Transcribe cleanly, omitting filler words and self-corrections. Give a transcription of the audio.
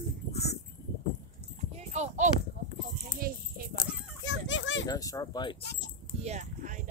Here, oh, okay, hey, buddy. They got sharp bites. Yeah, I know.